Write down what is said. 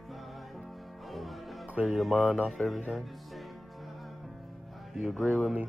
And clear your mind off everything. You agree with me?